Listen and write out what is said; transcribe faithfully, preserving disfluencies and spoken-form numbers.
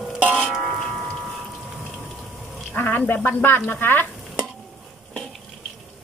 อาหารแบบบ้านๆนะคะ